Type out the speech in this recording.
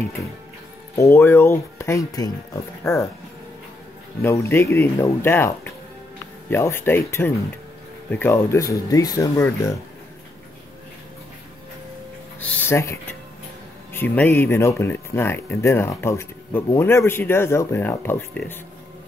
Painting. Oil painting of her. No diggity, no doubt. Y'all stay tuned because this is December the 2nd. She may even open it tonight, and then I'll post it. But whenever she does open it, I'll post this.